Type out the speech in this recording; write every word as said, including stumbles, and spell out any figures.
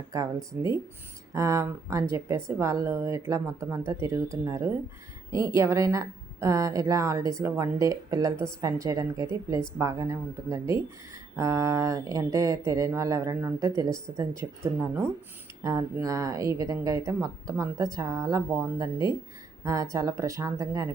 కావాల్సింది అని చెప్పేసి వాళ్ళు ఇట్లా మొత్తం అంతా తిరుగుతున్నారు. ఎవరైనా ఇలా హాలిడేస్లో వన్ డే పిల్లలతో స్పెండ్ చేయడానికి అయితే ఈ ప్లేస్ బాగానే ఉంటుందండి. అంటే తెలియని వాళ్ళు ఎవరైనా ఉంటే తెలుస్తుందని చెప్తున్నాను. ఈ విధంగా అయితే మొత్తం అంతా చాలా బాగుందండి. చాలా ప్రశాంతంగా.